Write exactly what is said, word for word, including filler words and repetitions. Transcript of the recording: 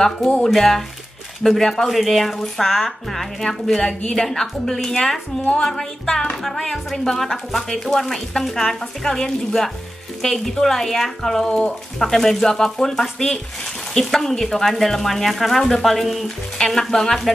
Aku udah beberapa udah ada yang rusak. Nah, akhirnya aku beli lagi dan aku belinya semua warna hitam karena yang sering banget aku pakai itu warna hitam kan. Pasti kalian juga kayak gitulah ya, kalau pakai baju apapun pasti hitam gitu kan dalemannya, karena udah paling enak banget. Dan